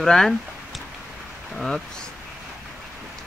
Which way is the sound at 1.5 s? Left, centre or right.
Centre.